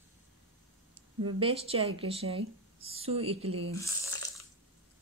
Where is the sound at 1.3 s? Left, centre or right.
Centre.